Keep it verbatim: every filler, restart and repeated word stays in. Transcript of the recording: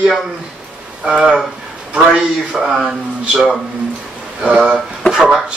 Um, uh, brave and um, uh, proactive.